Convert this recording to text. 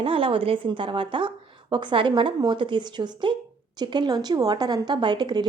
అలా వదిలేసిన తర్వాత ఒకసారి మనం మూత తీసి చూస్తే చికెన్లోంచి వాటర్ అంతా బయటకు రిలీజ్.